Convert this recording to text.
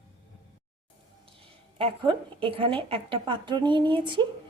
এখন এখানে একটা পাত্র নিয়ে নিয়েছি।